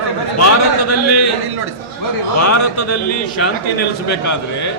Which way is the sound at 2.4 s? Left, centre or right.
Left.